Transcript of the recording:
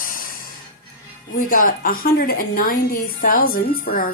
We got 190,000 for our